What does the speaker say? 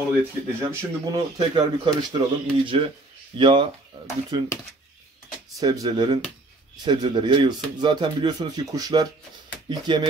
Onu da etiketleyeceğim. Şimdi bunu tekrar bir karıştıralım. İyice yağ bütün sebzelere yayılsın. Zaten biliyorsunuz ki kuşlar ilk yemeğe